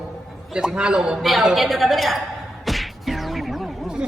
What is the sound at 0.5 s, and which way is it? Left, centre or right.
A man's voice, centre.